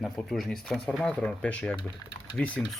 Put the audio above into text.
На потужність трансформатора пише якби 8.